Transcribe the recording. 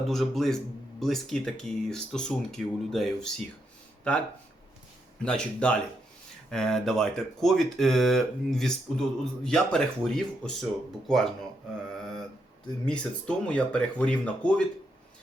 Дуже близькі такі стосунки у людей у всіх. Так? Значить, далі. Давайте. Ковід. Я перехворів, ось буквально місяць тому я перехворів на ковід.